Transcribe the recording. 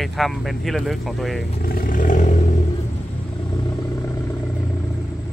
ทำเป็นที่ระลึกของตัวเอง